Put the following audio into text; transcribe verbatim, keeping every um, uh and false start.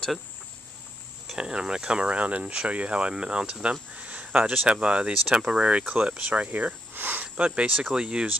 Okay, and I'm gonna come around and show you how I mounted them. I just have uh, these temporary clips right here, but basically use